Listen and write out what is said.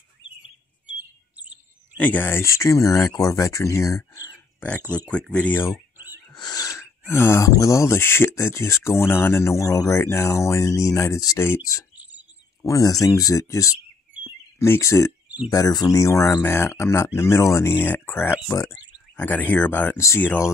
Hey guys, Streaming Iraq War Veteran here, back with a quick video. With all the shit that's just going on in the world right now and in the United States, one of the things that just makes it better for me where I'm at, I'm not in the middle of any of that crap, but I gotta hear about it and see it all.